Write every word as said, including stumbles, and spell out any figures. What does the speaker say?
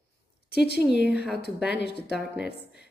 Teaching you how to banish the darkness.